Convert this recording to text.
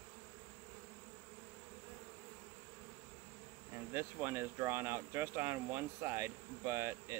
And this one is drawn out just on one side, but it